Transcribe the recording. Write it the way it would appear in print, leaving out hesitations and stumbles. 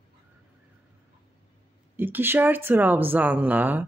İkişer trabzanla.